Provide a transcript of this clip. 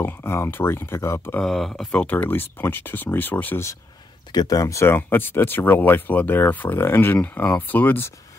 To where you can pick up a filter, at least point you to some resources to get them. So that's your real lifeblood there for the engine fluids.